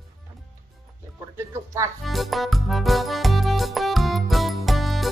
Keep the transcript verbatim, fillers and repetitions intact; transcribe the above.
E agora o que que eu faço?